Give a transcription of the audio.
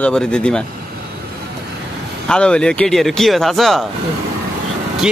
पऱ्यो त्यतिमा। आजभोलि यो केटीहरू के हो थाहा छ?